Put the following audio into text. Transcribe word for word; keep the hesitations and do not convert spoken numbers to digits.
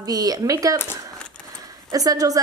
The Makeup Essentials.